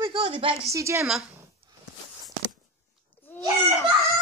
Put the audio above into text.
We go, they're back to see Gemma.